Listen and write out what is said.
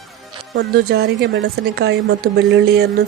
ಒಂದು ಜಾರಿಗೆ ಮೆಣಸಿನಕಾಯಿ ಮತ್ತು ಬೆಳ್ಳುಳ್ಳಿಯನ್ನು.